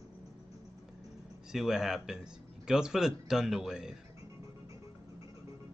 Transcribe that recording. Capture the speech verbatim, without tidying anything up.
See what happens. He goes for the Thunder Wave.